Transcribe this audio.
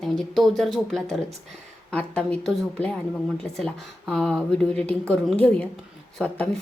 नाही, म्हणजे तो जर झोपला तरच. आत्ता मी तो झोपला आहे आणि मग म्हटलं चला व्हिडिओ एडिटिंग करून घेऊया. सो आत्ता मी.